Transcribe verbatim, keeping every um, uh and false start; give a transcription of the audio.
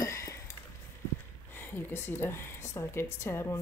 You can see the StockX tab on.